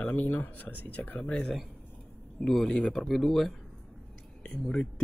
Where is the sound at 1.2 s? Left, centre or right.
Left.